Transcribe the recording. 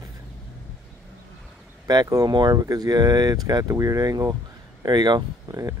Back a little more because, yeah, it's got the weird angle. There you go.